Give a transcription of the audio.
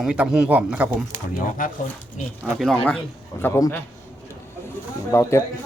มีตำหุ่งพร้อมนะครับผม ข้าวเหนียว ครับคนนี่ พี่น้องมาครับผม เบาเต็บ